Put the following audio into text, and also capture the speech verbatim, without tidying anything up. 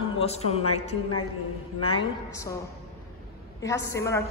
Was from nineteen ninety-nine, so it has similar.